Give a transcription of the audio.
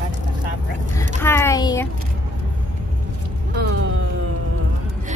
Hi.